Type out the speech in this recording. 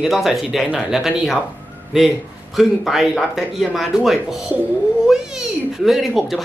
ก็ต้องใส่สีแดงหน่อยแล้วก็นี่ครับ นี่เพิ่งไปรับแต๊ะเอียมาด้วย โอ้โห เรื่องที่ผมจะ